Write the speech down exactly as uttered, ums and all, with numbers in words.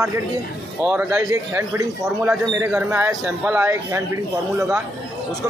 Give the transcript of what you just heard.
Market की। और guys एक hand feeding formula जो मेरे घर में आया, सैंपल आया एक hand feeding formula का, उसको।